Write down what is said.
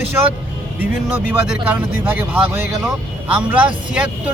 পরিষদ বিভিন্ন বিবাদের কারণে দুই ভাগে ভাগ হয়ে গেল। আমরা ৭৬।